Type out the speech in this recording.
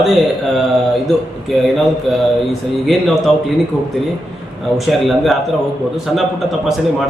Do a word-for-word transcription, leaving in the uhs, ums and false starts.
ಅದೇ ಆ, ಇದು ಕೆ- ಏನಾದ್ರು ಕ- ಈ ಸ- ಈಗೇನು ನಾವು ತಾವು ಕ್ಲಿನಿಕ್ ಹೋಗ್ತೀರಿ, ಆ, ಹುಷಾರಿಲ್ಲ ಅಂದರೆ ಆ ಥರ ಹೋಗ್ಬೋದು. ಸಣ್ಣ ಪುಟ್ಟ ತಪಾಸಣೆ ಮಾಡ್ತಾರೆ.